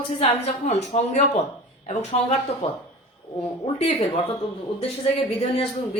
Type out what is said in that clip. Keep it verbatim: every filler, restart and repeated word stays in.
বলছি যে আমি যখন সংজ্ঞেয় পদ এবং সংজ্ঞার্থ পদ উল্টিয়ে ফেলবো, অর্থাৎ উদ্দেশ্য জায়গায় বিধেয় নিয়ে আসবো।